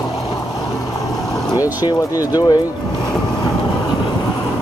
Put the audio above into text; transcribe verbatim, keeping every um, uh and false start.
We'll see what he's doing.